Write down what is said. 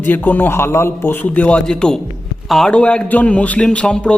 যে কোনো হালাল পশু দেওয়া যেত। আরও একজন মুসলিম সম্প্রদায়।